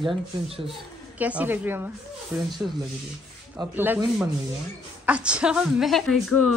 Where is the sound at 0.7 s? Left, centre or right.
Centre.